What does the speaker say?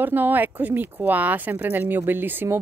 Buongiorno, eccomi qua, sempre nel mio bellissimo